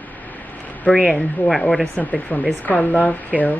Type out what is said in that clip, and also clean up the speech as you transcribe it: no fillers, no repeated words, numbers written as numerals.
Brand who I ordered something from. It's called Lovekill.